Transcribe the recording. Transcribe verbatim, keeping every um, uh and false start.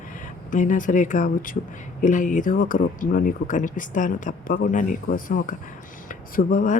అయినా సరే కావచ్చు. ఇలా ఏదో ఒక రూపంలో నీకు కనిపిస్తాను. తప్పకుండా నీకోసం ఒక శుభవార్త.